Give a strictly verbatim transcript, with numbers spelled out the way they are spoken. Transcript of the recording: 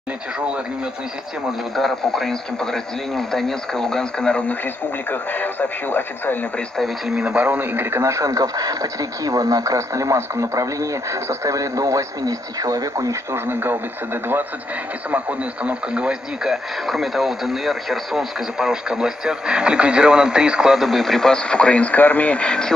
Тяжелые огнеметные системы для удара по украинским подразделениям в Донецкой и Луганской народных республиках, сообщил официальный представитель Минобороны Игорь Конашенков. Потери Киева на Краснолиманском направлении составили до восьмидесяти человек, уничтожены гаубицы Д двадцать и самоходная установка «Гвоздика». Кроме того, в ДНР, Херсонской и Запорожской областях ликвидировано три склада боеприпасов украинской армии.